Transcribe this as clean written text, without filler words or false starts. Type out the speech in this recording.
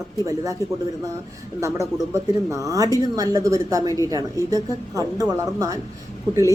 വലുതാക്കി കൊണ്ടുവരുന്ന നമ്മുടെ കുടുംബത്തിനും നാടിനും നല്ലത് വരുത്താൻ വേണ്ടിയിട്ടാണ്. ഇതൊക്കെ കണ്ടു വളർന്നാൽ കുട്ടികൾ.